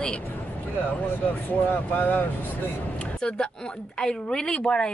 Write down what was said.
Sleep. Yeah, I want to go 4 hours, 5 hours of sleep. So what I